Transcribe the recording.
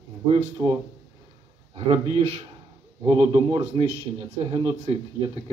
Вбивство, грабіж, голодомор, знищення. Це геноцид. Є таке.